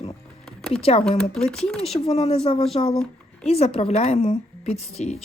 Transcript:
Підтягуємо плетіння, щоб воно не заважало, і заправляємо під стієчку.